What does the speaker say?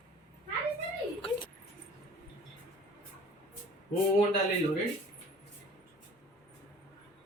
હું હોન્ડા લઈ લઉં, રેડી.